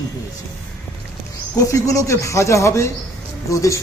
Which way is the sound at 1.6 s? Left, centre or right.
Left.